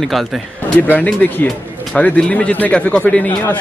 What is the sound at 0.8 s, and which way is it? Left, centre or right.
Speech, left.